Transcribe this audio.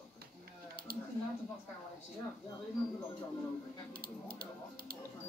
Ik laat de badkamer even zien. Ja, wil je naar de badkamer lopen?